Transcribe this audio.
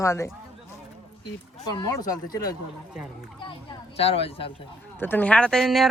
દે. ઈ પણ મોડું ચાલશે. ચલો, 4 વાગે. 4 વાગે ચાલશે. તો તમે 3:30.